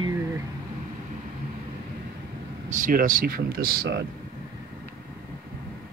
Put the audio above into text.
Here. See what I see from this side.